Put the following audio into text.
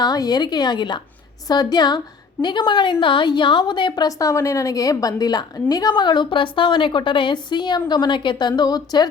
ಏರಿಕೆಯಾಗಿಲ್ಲ. ಸದ್ಯ ನಿಗಮಗಳಿಂದ ಯಾವುದೇ ಪ್ರಸ್ತಾವನೆ ನನಗೆ ಬಂದಿಲ್ಲ. ನಿಗಮಗಳು ಪ್ರಸ್ತಾವನೆ ಕೊಟ್ಟರೆ ಸಿಎಂ ಗಮನಕ್ಕೆ ತಂದು.